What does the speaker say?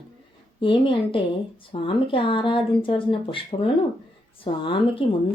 ఏమి అంటే స్వామికి ఆరాధించవలసిన పుష్పములను స్వామికి ముందు.